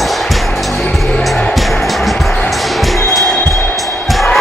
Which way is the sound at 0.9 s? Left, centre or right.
Centre.